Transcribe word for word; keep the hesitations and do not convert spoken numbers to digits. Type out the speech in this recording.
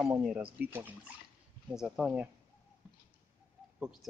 Nie rozbite, więc nie zatonie. Póki co.